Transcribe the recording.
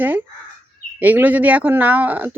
এগুলো যদি এখন না।